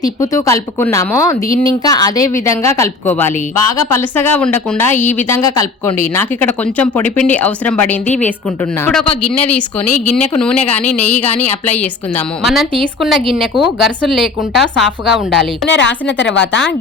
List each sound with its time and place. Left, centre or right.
0.0 s a woman's voice: centre
10.2 s speech: centre
15.6 s a woman's voice: left